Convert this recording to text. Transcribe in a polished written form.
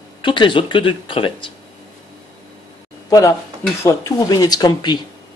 Toutes les autres que de crevettes. Voilà, une fois tous vos beignets de scampi.